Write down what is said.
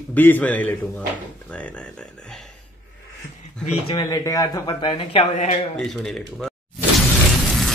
बीच में नहीं लेटूंगा, नहीं नहीं नहीं नहीं, बीच में लेटेगा तो पता है ना क्या हो जाएगा। बीच में नहीं लेटूंगा।